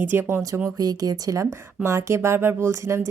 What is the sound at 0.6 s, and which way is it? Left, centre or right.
Speech, right.